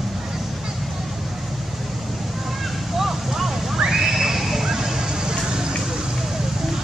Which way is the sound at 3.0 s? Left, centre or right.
Centre.